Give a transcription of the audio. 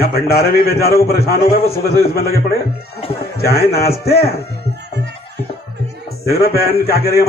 यहाँ भंडारे में बेचारों को परेशान हो गए, वो सुबह से इसमें लगे पड़े चाय नाश्ते। देखना बहन क्या कह रही है।